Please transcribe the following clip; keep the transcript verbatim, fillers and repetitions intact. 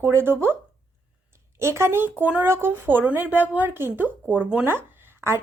করে দেবো। এখানে কোনো রকম ফোড়নের ব্যবহার কিন্তু করব না। আর।